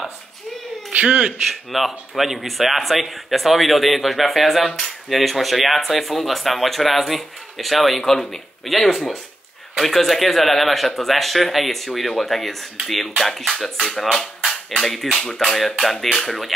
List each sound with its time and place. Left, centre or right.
0.9 s speech: right
1.5 s a man's voice: centre